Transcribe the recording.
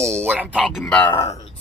What I'm talking birds.